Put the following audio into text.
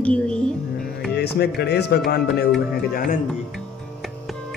लगी हुई है। ये इसमें गणेश भगवान बने हुए हैं, गजानन जी।